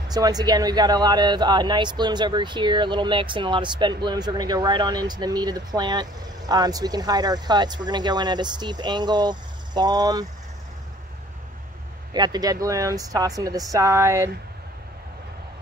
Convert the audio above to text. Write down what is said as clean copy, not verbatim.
So once again, we've got a lot of nice blooms over here, a little mix, and a lot of spent blooms. We're going to go right on into the meat of the plant so we can hide our cuts. We're going to go in at a steep angle, balm. We got the dead blooms, toss them to the side.